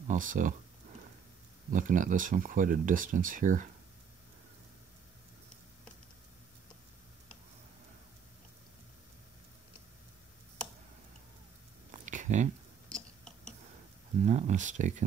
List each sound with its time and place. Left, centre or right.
0.1 s speech: right
1.7 s speech: right
11.9 s a sound: right
12.9 s tick-tock: centre
14.2 s speech: right